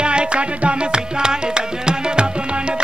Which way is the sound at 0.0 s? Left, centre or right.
Right.